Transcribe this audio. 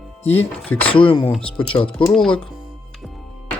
І фіксуємо спочатку ролик.